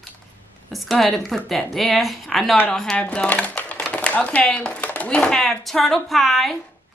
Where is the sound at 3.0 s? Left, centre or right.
Centre.